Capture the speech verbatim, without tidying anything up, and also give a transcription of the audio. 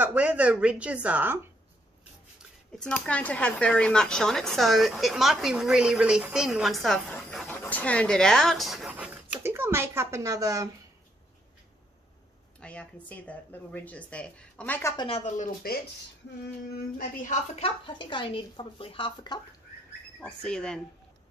But where the ridges are, it's not going to have very much on it, so it might be really, really thin once I've turned it out. So I think I'll make up another, oh yeah, I can see the little ridges there. I'll make up another little bit, mm, maybe half a cup. I think I need probably half a cup. I'll see you then.